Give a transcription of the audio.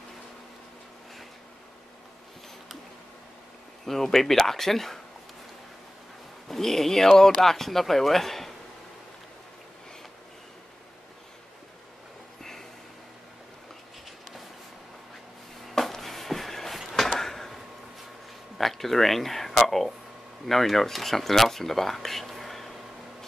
Little baby dachshund. Yeah, little dachshund to play with. Back to the ring. Uh-oh. Now he notices something else in the box.